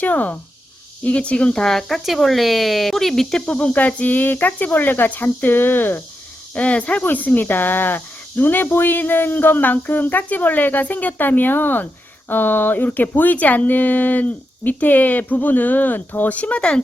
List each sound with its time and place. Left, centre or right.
0.0 s speech: left
1.5 s speech: centre
3.4 s speech: left
6.5 s speech: left
7.0 s speech: left
16.6 s speech: left